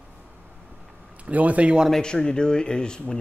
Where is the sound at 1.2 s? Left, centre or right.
Right.